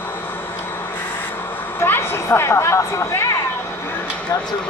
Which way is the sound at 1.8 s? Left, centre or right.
Left.